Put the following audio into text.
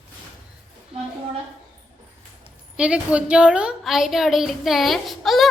ഇനി കുഞ്ഞോളും അതിനവിടെ ഇരുന്നേ. അല്ല.